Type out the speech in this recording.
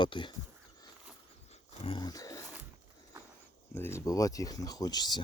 От. Да і збивати їх не хочеться.